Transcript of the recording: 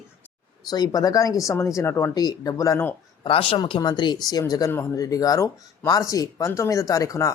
So ఈ పథకానికి సంబంధించినటువంటి డబ్బులను రాష్ట్ర ముఖ్యమంత్రి సీఎం జగన్మోహన్ రెడ్డి గారు మార్చి 19వ తారీఖున.